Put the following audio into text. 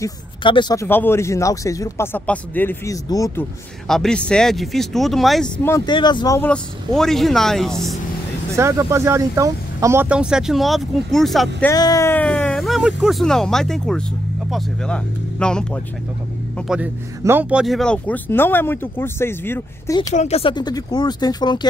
Cabeçote válvula original, que vocês viram o passo a passo dele, fiz duto, abri sede, fiz tudo, mas manteve as válvulas originais. Certo, rapaziada? Então, a moto é 179 com curso até... Não é muito curso não, mas tem curso. Eu posso revelar? Não, não pode. Ah, então tá bom. Não pode revelar o curso. Não é muito curso, vocês viram. Tem gente falando que é 70 de curso, tem gente falando que